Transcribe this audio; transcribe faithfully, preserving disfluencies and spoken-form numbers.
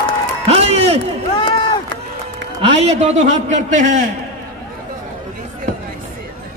आइए आइए, दो दो हाथ करते हैं।